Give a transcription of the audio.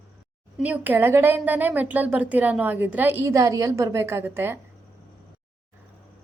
ನೀವು ಕೆಳಗಡೆಯಿಂದನೇ ಮೆಟ್ಲಲ್ಲಿ ಬರ್ತೀರಾ ಅನ್ನೋ ಆಗಿದ್ರೆ ಈ ದಾರಿಯಲ್ಲಿ ಬರಬೇಕಾಗುತ್ತೆ.